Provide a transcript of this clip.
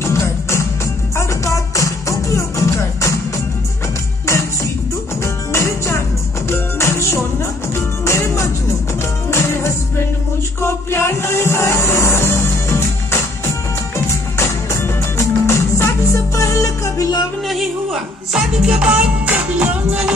कर, हर बात पे ओके ओके कर। मेरे स्वीटू, मेरे जानू, मेरे सोना, मेरे मजनू, मेरे हस्बैंड मुझको प्यार नहीं करते। शादी से पहले कभी लव नहीं हुआ, शादी के बाद कभी लव नहीं।